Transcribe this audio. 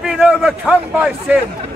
Been overcome by sin.